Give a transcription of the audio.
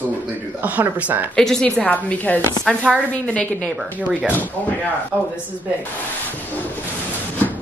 Absolutely do that. 100%. It just needs to happen because I'm tired of being the naked neighbor. Here we go. Oh my God. Oh, this is big.